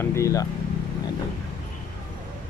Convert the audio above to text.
Kandila, mga idol.